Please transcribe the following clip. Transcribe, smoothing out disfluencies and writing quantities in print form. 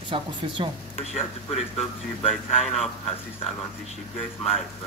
Sa confession. So she had to put a stop to it by tying up her sisters until she gets married.